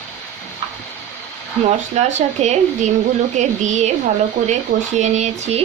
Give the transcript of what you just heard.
মশলার সাথে ডিমগুলোকে দিয়ে ভালো করে কষিয়ে নিয়েছি।